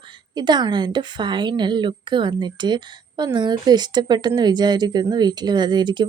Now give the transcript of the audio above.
ഇതാണ് എന്റെ final look വന്നിട്ട്. അപ്പോൾ നിങ്ങൾക്ക് ഇഷ്ടപ്പെട്ടെന്ന് വിചാരിക്കുന്നു. വീട്ടിൽ വെറുതെ ഇരിക്കും.